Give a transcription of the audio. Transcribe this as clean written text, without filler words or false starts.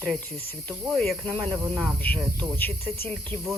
Третьою світовою. Як на мене, вона вже точиться, тільки